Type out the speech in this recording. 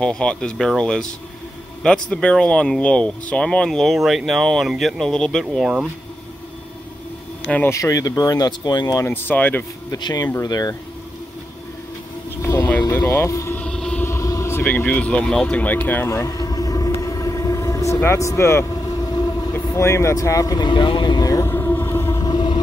How hot this barrel is. That's the barrel on low. So I'm on low right now and I'm getting a little bit warm. And I'll show you the burn that's going on inside of the chamber there. Just pull my lid off. See if I can do this without melting my camera. So that's the flame that's happening down in there.